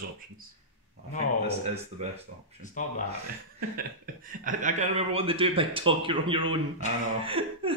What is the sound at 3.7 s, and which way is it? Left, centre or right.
Speech, right.